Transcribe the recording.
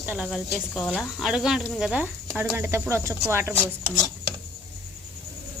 అలా కలిపేసుకోవాలా. అడుగంటుంది కదా, అడుగంటేటప్పుడు ఒక చుక్క వాటర్ పోసుకుందాం.